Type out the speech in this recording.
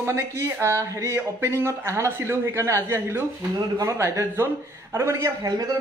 মানে কি হেৰি অপেনিঙত অহা নাছিলোঁ, সেইকাৰণে আজি আহিলোঁ গুঞ্জনৰ দোকানত ৰাইডাৰ জ'ন। আৰু মানে কি ইয়াত হেলমেটৰ।